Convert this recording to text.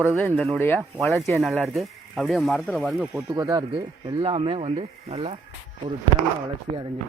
பிறகு இதனுடைய வளர்ச்சியே நல்லா இருக்குது. அப்படியே மரத்தில் பாருங்க, கொத்து கொத்தாக இருக்குது. எல்லாமே வந்து நல்லா ஒரு திறந்த வளர்ச்சி அடைஞ்சிருக்கு.